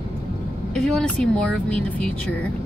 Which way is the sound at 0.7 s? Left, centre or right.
Centre.